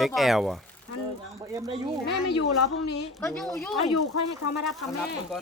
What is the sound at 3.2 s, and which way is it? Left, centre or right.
Speech, centre.